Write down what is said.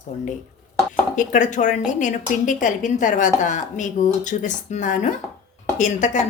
ఇక్కడ చూడండి, నేను పిండి కలిపిన తర్వాత మీకు చూపిస్తున్నాను. ఇంతకన్నా.